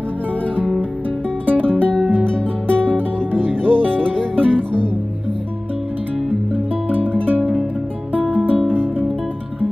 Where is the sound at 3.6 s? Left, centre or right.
Right.